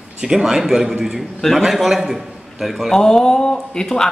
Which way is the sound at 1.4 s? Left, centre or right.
Centre.